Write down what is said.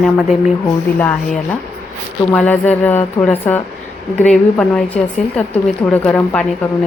पाण्यामध्ये मी होऊ दिला आहे याला. तुम्हाला जर थोडंसं ग्रेव्ही बनवायची असेल तर तुम्ही थोडं गरम पाणी करून.